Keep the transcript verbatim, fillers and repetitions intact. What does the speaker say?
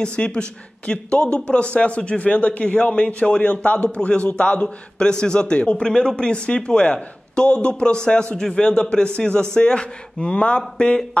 Princípios que todo processo de venda que realmente é orientado para o resultado precisa ter. O primeiro princípio é: todo processo de venda precisa ser mapeado.